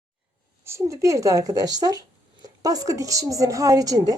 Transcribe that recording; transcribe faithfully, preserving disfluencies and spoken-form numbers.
Şimdi bir de arkadaşlar baskı dikişimizin haricinde.